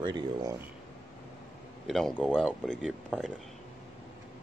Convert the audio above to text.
Radio on. It don't go out, but it get brighter.